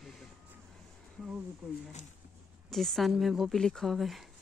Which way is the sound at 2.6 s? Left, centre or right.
Centre.